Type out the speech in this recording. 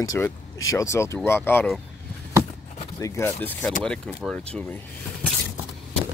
Into it. Shouts out to RockAuto. They got this catalytic converter to me.